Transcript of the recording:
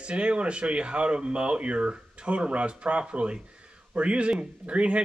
Today I want to show you how to mount your totem rods properly. We're using Greenhead